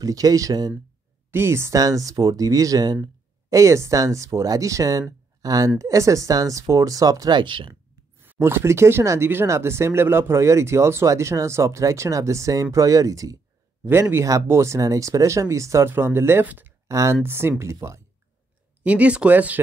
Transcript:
Multiplication, D stands for division, A stands for addition, and S stands for subtraction. Multiplication and division have the same level of priority, also addition and subtraction have the same priority. When we have both in an expression, we start from the left and simplify. In this question,